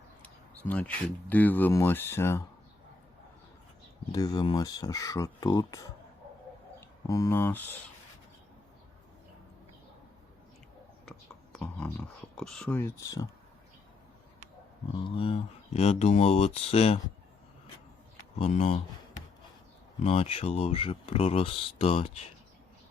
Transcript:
Значить, дивимося. Дивимося, що тут у нас. Так, погано фокусується. Але я думав, оце воно почало вже проростати.